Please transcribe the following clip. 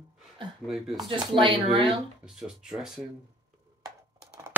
Maybe it's just laying around. It's just dressing.